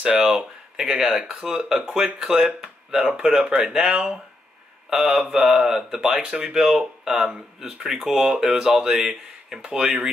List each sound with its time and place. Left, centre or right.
0.3 s speech: centre